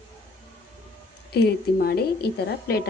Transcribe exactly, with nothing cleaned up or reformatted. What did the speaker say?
ಈ ರೀತಿ ಮಾಡಿ ಈ ಥರ ಪ್ಲೇಟ್.